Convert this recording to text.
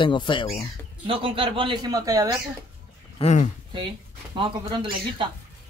Tengo feo. No, con carbón le hicimos aquella vez, pues. Sí. Vamos a comprar de leñita.